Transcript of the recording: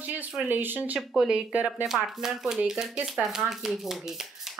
इस रिलेशनशिप को लेकर, अपने पार्टनर को लेकर किस तरह की होगी।